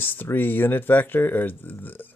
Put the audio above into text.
Three unit vector, or